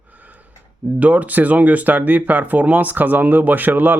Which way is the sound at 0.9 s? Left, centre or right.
Right.